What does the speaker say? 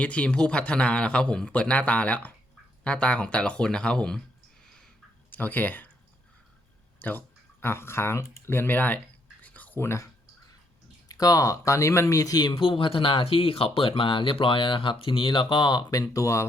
ทีมผู้พัฒนานะครับผมเปิดหน้าตาแล้ว หน้าตาของแต่ละคนนะครับผม โอเค เดี๋ยวอ่ะค้างเลื่อนไม่ได้ คู่นะ ก็ตอนนี้มันมีทีมผู้พัฒนาที่เขาเปิดมาเรียบร้อยแล้วนะครับ ทีนี้เราก็เป็นตัว